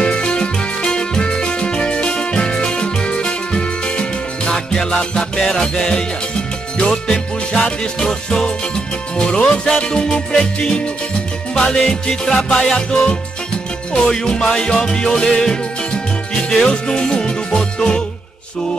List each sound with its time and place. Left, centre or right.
0.0 s music: left
11.9 s music: centre
13.9 s music: centre